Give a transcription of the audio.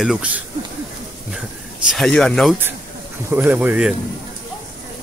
Deluxe. Saioa Note huele muy bien.